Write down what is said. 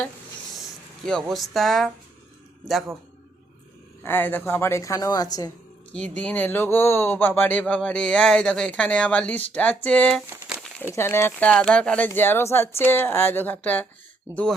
কি অবস্থা দেখো। এই দেখো, আবার এখানেও আছে। কি দিন এলো গো, বাবারে বাবারে। এই দেখো, এখানে আবার লিস্ট আছে, এখানে একটা আধার কার্ডের জেরক্স আছে। আর দেখো একটা 2।